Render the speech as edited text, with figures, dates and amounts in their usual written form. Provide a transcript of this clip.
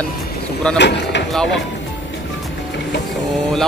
Sobra na pong lawak. So